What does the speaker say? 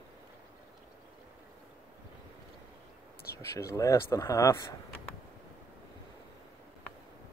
So she's less than half.